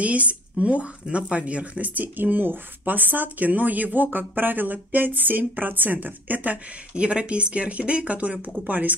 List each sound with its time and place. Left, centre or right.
0.0 s speech: right